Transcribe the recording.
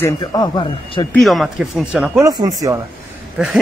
Esempio, oh guarda, c'è il Pilomat che funziona, quello funziona.